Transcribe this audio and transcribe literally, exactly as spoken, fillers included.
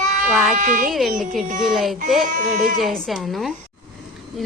వాకిలి, రెండు కిటికీలు అయితే రెడీ చేశాను.